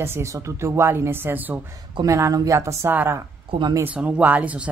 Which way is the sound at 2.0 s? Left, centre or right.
Right.